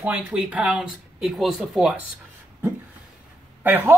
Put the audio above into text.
0.3 pounds equals the force. I hope.